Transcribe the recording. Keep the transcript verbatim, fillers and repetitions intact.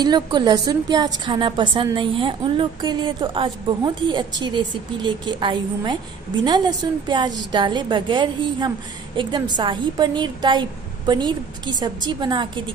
जिन लोग को लहसुन प्याज खाना पसंद नहीं है उन लोग के लिए तो आज बहुत ही अच्छी रेसिपी लेके आई हूँ मैं। बिना लहसुन प्याज डाले बगैर ही हम एकदम शाही पनीर टाइप पनीर की सब्जी बना के।